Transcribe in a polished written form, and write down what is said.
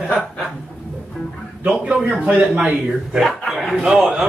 Don't get over here and play that in my ear. No,